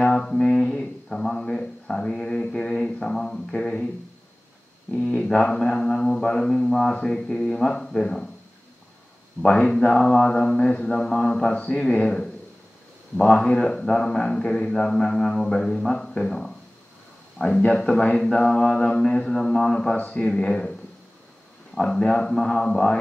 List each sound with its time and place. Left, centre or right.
0.0 s speech: centre
4.9 s a man's voice: centre
9.4 s a man's voice: centre
17.6 s a man's voice: centre
21.7 s a man's voice: centre